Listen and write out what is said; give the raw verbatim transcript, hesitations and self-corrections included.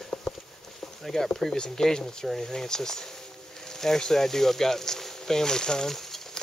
I got previous engagements or anything. It's just, actually I do. I've got family time.